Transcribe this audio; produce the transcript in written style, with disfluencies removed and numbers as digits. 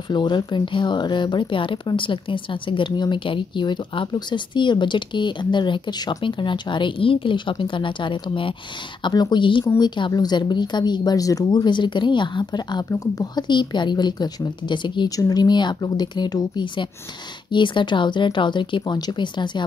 Floral print है और बड़े प्यारे प्रिंट्स लगते हैं इस तरह से गर्मियों में कैरी किए हुए। तो आप लोग सस्ती और बजट के अंदर रहकर शॉपिंग करना चाह रहे हैं, ईद के लिए शॉपिंग करना चाह रहे हैं, तो मैं आप लोगों को यही कहूँगी कि आप लोग ज़रबरी का भी एक बार ज़रूर विज़िट करें। यहाँ पर आप लोगों को बहुत ही प्यारी वाली कलेक्शन मिलती है। जैसे कि ये चुनरी में आप लोग देख रहे हैं 2 पीस है, ये इसका ट्राउज़र है, ट्राउज़र के पौंचे पे इस तरह से आप।